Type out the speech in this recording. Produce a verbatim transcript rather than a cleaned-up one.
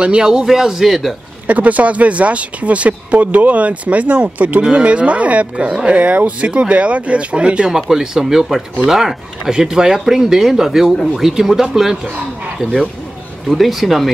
A minha uva é azeda. É que o pessoal às vezes acha que você podou antes, mas não, foi tudo não, na mesma época. Mesma época. É o ciclo dela que é, diferente. Como eu tenho uma coleção meu particular, a gente vai aprendendo a ver o, o ritmo da planta, entendeu? Tudo é ensinamento.